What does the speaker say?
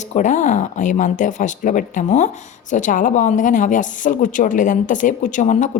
కూడా ఈ మంత్ ఫస్ట్లో పెట్టాము. సో చాలా బాగుంది, కానీ అవి అస్సలు కూర్చోవట్లేదు. ఎంతసేపు కూర్చోమన్నా.